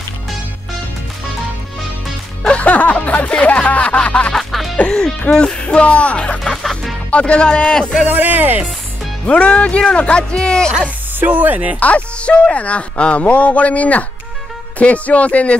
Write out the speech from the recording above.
負けや。くっそー。お疲れ様です。お疲れ様です。ブルーギルの勝ち。圧勝やね。圧勝やな。あ、もうこれみんな決勝戦です。